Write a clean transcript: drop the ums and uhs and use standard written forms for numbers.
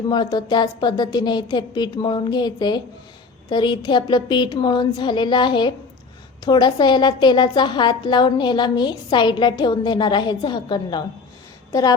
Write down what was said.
मळतो त्याच पद्धतीने इथे पीठ मळून घ्यायचे. तर इथे आपलं पीठ मळून झालेलं आहे. थोडासा याला तेलाचा हात लावून याला मी साईडला ठेवून देणार आहे झाकण लावून. तर.